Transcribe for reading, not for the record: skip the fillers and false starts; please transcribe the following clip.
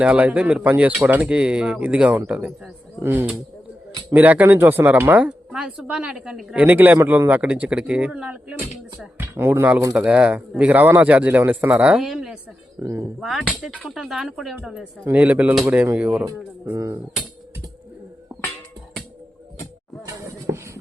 నేల అయితే మీరు పని చేసుకోవడానికి ఇదిగా ఉంటుంది. మీరు ఎక్కడి నుంచి వస్తున్నారమ్మా? మాది సుబ్బానాయుడు కండి. ఎన్ని కిలోమీటర్లు ఉంది అక్కడి నుంచి ఇక్కడికి? 3-4 కిలోమీటర్లు ఉంది సార్. 3-4 ఉంటుందా? మీకు రవాణా ఛార్జీలు ఏమైనా ఇస్తున్నారా? ఏం లేదు సార్. వాటర్ తెచ్చుకుంటాం, దానికి కూడా ఇవ్వడం లేదు సార్. నీళ్ళ బిల్లులు కూడా ఏమి ఇవ్వరు.